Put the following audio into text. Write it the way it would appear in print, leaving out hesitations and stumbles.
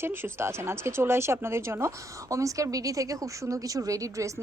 সুস্থ আছেন। আজকে চলে আসি আপনাদের জন্য women's care BD থেকে খুব সুন্দর কিছু রেডি ড্রেস।